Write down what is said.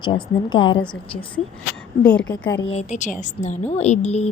చేస్తున్నాను. క్యారెట్స్ వచ్చేసి బీరకాయ కర్రీ అయితే చేస్తున్నాను. ఇడ్లీ.